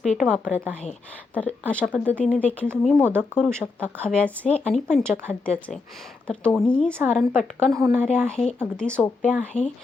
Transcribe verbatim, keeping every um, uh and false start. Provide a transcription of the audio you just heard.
पीठ वापरत आहे. तर अशा पद्धतीने देखील तुम्ही मोदक करू शकता, खव्याचे आणि पंचखाद्याचे. तर दोन्हीही सारण पटकन होणारे आहे, अगदी सोपे आहे.